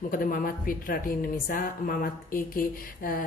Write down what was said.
මොකද මමත් පිට රටේ ඉන්න නිසා මමත් ඒකේ.